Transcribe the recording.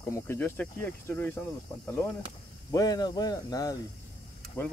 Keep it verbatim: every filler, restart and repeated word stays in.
Como que yo esté aquí, aquí estoy revisando los pantalones. Buenas, buenas, nadie. Vuelvo.